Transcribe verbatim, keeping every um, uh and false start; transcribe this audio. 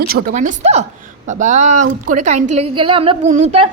ছোটো মানুষ তো বাবা, হুট করে কারেন্ট লেগে গেলে আমরা বুনুটা।